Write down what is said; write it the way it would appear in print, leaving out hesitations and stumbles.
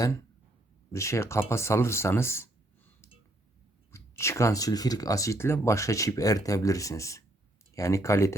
Bir şey kapa salırsanız çıkan sülfürik asitle başka çip eritebilirsiniz. Yani kalite.